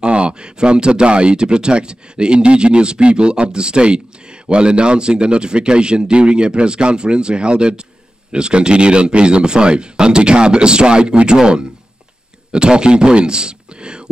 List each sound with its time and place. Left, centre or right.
0.0 s speech: right
12.5 s speech: right